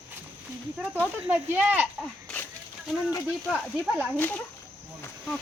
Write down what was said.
ಈ ಥರ ತೋಟದ ಮಧ್ಯೆ ಒಂದೊಂದು ದೀಪ, ದೀಪ ಅಲ್ಲ, ಎಂಥದ್ದು?